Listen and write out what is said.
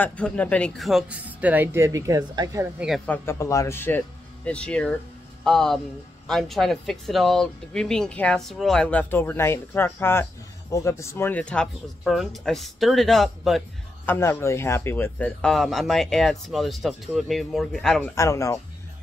Not putting up any cooks that I did because I kind of think I fucked up a lot of shit this year. I'm trying to fix it all. The green bean casserole I left overnight in the crock pot. Woke up this morning, the top was burnt. I stirred it up, but I'm not really happy with it. I might add some other stuff to it, maybe more green. I don't know.